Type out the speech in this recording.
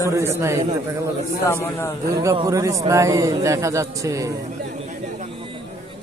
ইসমাইল, দুর্গাপুরের ইসমাইল দেখা যাচ্ছে।